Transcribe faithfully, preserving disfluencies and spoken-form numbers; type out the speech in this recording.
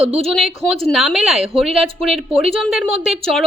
দুজনের খোঁজ না মেলায় হরিরাজপুরের পরিজনদের মধ্যে চরম।